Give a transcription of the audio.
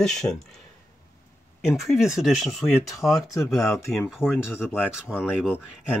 In previous editions, we had talked about the importance of the Black Swan label and